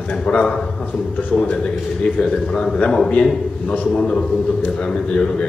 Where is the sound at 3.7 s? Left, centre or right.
Left.